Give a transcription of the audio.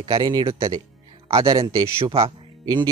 ಕರೆ ನೀಡುತ್ತದೆ. ಅದರಂತೆ ಶುಭ ಇಂಡಿಯಾ.